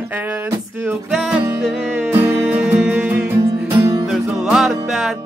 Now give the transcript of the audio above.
And still bad things. There's a lot of bad.